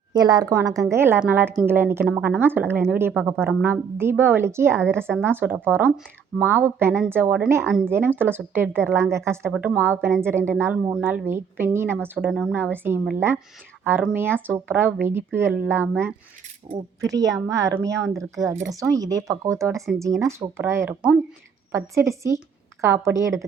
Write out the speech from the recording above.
எல்லாருக்கும் வணக்கங்க. எல்லோரும் நல்லா இருக்கீங்களா? இன்றைக்கி நம்ம கண்ணம்மா சொல்லல என்ன வீடியோ பார்க்க போகிறோம்னா, தீபாவளிக்கு அதிரசம் தான் சுட போகிறோம். மாவு பிணைஞ்ச உடனே 5 நிமிஷத்தில் சுட்டு எடுத்துடலாங்க. கஷ்டப்பட்டு மாவு பிணைஞ்சு 2 நாள் 3 நாள் வெயிட் பண்ணி நம்ம சுடணும்னு அவசியம் இல்லை. அருமையாக சூப்பராக வெடிப்பு இல்லாமல் பிரியாமல் அருமையாக வந்திருக்கு அதிரசம். இதே பக்குவத்தோடு செஞ்சிங்கன்னா சூப்பராக இருக்கும். பச்சரிசி காப்படியே எடுத்து.